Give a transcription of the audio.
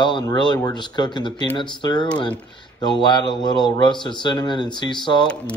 And really, we're just cooking the peanuts through, and then we'll add a little roasted cinnamon and sea salt.